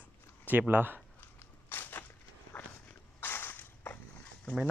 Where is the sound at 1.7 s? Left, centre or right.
Left.